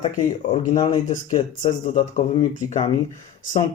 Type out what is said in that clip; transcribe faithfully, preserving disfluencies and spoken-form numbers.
Takiej oryginalnej dyskietce z dodatkowymi plikami są.